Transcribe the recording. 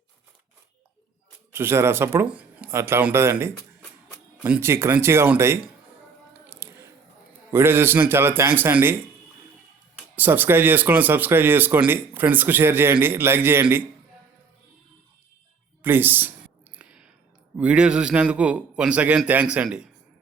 చూసారా సప్పుడు అట్లా ఉంటుందండి, మంచి క్రంచీగా ఉంటాయి. వీడియో చూసినందుకు చాలా thanks అండి. సబ్స్క్రైబ్ చేసుకోండి, సబ్స్క్రైబ్ చేసుకోండి, ఫ్రెండ్స్కి షేర్ చేయండి, లైక్ చేయండి ప్లీజ్. వీడియో చూసినందుకు once again thanks అండి.